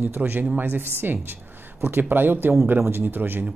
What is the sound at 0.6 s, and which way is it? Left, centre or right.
Speech, right.